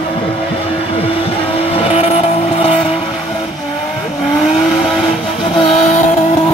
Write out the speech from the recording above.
(no speech)